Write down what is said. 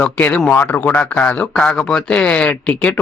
తొక్కేది motor కూడా కాదు, కాకపోతే టికెట్.